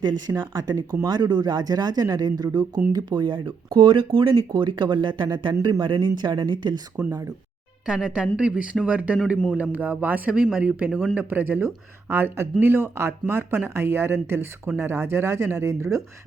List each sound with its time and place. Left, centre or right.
0.0 s speech: right
7.9 s speech: centre; by 16.0 s right